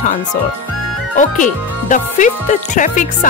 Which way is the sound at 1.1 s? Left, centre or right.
Left.